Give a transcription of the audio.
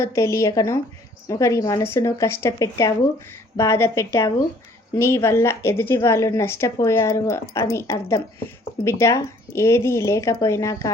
తెలియకనో ఒకరి మనసును కష్టపెట్టావు, బాధ పెట్టావు. నీ వల్ల ఎదుటి వాళ్ళు నష్టపోయారు అని అర్థం. బిడ్డ, ఏది లేకపోయినా.